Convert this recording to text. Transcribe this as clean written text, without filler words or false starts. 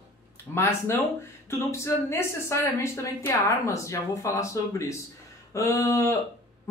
Mas não, tu não precisa necessariamente também ter armas, já vou falar sobre isso.